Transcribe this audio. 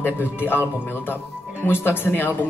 Debyyttialbumilta. Muistaakseni albumi.